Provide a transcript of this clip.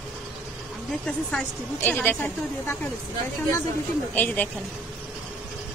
আমি দেখতেছি সাইজটি, বুঝছেন? এই যে দেখেন। এই যে দেখেন।